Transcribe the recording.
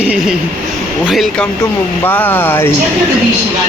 Welcome to Mumbai.